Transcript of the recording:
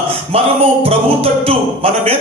మనము ప్రభు తట్టు మన.